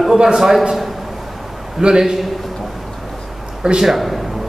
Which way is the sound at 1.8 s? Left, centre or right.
Right.